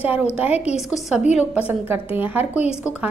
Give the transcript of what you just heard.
अचार होता है कि इसको सभी लोग पसंद करते हैं, हर कोई इसको खाना।